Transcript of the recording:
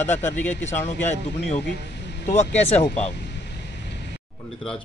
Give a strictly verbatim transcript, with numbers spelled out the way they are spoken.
वादा कर रही है किसानों की आय दुगनी होगी, तो वह कैसे हो पाओगी? पंडित राज।